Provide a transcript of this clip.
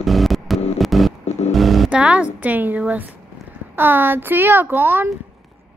That's dangerous. Three are gone.